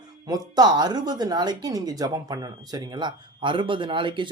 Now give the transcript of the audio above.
மொத்தம் 60 நாளைக்கு நீங்கள் ஜபம் பண்ணணும். சரிங்களா? 60 நாளைக்கு.